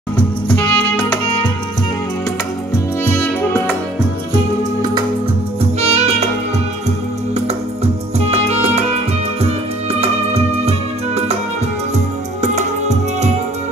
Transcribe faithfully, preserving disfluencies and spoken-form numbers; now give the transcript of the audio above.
(no speech)